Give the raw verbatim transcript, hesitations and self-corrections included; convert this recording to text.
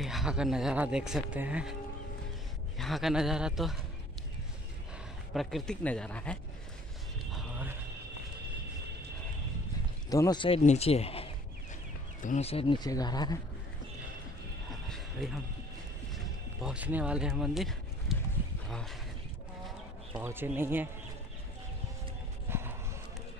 यहाँ का नज़ारा देख सकते हैं। यहाँ का नज़ारा तो प्राकृतिक नज़ारा है और दोनों साइड नीचे है, दोनों साइड नीचे गहरा है। अभी हम पहुँचने वाले हैं मंदिर और पहुँचे नहीं है।